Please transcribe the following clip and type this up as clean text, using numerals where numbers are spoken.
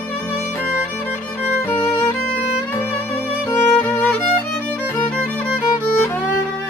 (no speech)